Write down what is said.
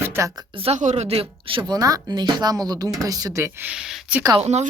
Так, загородив, щоб вона не йшла, молодунка, сюди. Цікаво, вона вже.